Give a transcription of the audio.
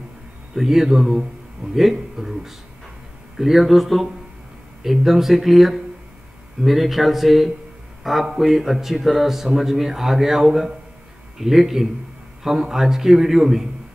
तो ये दोनों होंगे रूट्स। क्लियर दोस्तों, एकदम से क्लियर। मेरे ख्याल से आपको ये अच्छी तरह समझ में आ गया होगा। लेकिन हम आज के वीडियो में